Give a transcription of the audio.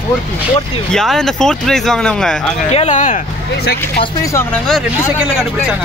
யார் அந்த fourth price வாங்கினவங்க? கேள. ஃபர்ஸ்ட் பிரைஸ் வாங்குனாங்க, 2 செகண்ட்ல கண்டுபிடிச்சாங்க.